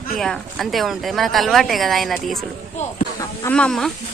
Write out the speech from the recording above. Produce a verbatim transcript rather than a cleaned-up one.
ఇక అంతే ఉంటుంది, మనకు అలవాటే కదా ఆయన తీసుడు. అమ్మ అమ్మ.